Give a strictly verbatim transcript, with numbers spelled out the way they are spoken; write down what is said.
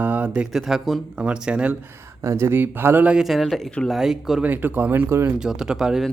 দেখতে থাকুন আমার চ্যানেল। যদি ভালো লাগে চ্যানেলটা একটু লাইক করবেন, একটু কমেন্ট করবেন, যতটা পারবেন।